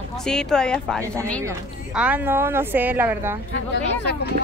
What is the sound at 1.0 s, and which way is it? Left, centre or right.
Speech, centre.